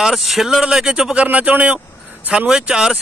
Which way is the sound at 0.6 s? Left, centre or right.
Centre.